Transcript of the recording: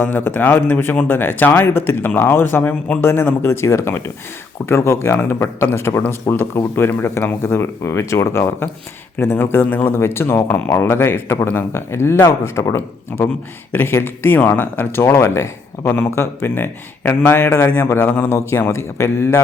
അതിനൊക്കെ തന്നെ ആ ഒരു നിമിഷം കൊണ്ട് തന്നെ ചായ ഇടത്തില്ല നമ്മൾ, ആ ഒരു സമയം കൊണ്ട് തന്നെ നമുക്കിത് ചെയ്തെടുക്കാൻ പറ്റും. കുട്ടികൾക്കൊക്കെ ആണെങ്കിലും പെട്ടെന്ന് ഇഷ്ടപ്പെടും. സ്കൂളിലൊക്കെ വിട്ട് വരുമ്പോഴൊക്കെ നമുക്കിത് വെച്ച് കൊടുക്കാം അവർക്ക്. പിന്നെ നിങ്ങളൊന്ന് വെച്ച് നോക്കണം, വളരെ ഇഷ്ടപ്പെടും, നിങ്ങൾക്ക് എല്ലാവർക്കും ഇഷ്ടപ്പെടും. അപ്പം ഇതൊരു ഹെൽത്തിയുമാണ്, ചോളമല്ലേ. അപ്പോൾ നമുക്ക് പിന്നെ എണ്ണയുടെ കാര്യം ഞാൻ പറയാം, അതങ്ങനെ നോക്കിയാൽ മതി. അപ്പോൾ എല്ലാ